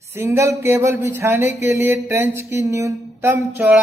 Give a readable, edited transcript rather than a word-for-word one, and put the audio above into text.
Single cable बिछाने के लिए ट्रेंच की न्यूनतम चौड़ाई।